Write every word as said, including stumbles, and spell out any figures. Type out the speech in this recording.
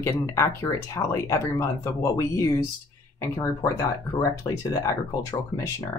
Get an accurate tally every month of what we used and can report that correctly to the agricultural commissioner.